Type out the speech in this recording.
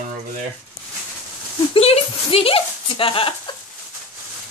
Over there. You Santa!